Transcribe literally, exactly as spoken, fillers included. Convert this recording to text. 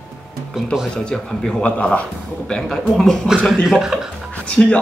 咁都係手指甲噴邊好核突啊！嗰個餅底，哇，冇想點啊！黐。